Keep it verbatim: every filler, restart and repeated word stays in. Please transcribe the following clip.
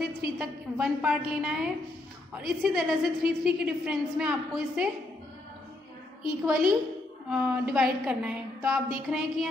Three तक one part लेना है और इसी तरह से थ्री थ्री के डिफरेंस में आपको इसे इक्वली डिवाइड करना है। तो आप देख रहे हैं कि।